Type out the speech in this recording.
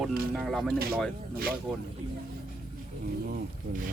คนนางรำให้100คน